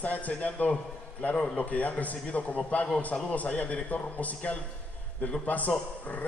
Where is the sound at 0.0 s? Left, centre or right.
Left.